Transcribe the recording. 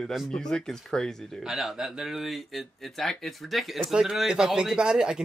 Dude, that music is crazy, dude. I know, that literally, it's ridiculous. It's like, if I think about it, I can